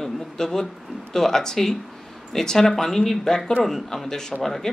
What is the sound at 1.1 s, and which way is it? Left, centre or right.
Speech, centre.